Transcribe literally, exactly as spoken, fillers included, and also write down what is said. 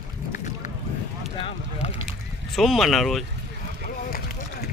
સોમવારના રોજ.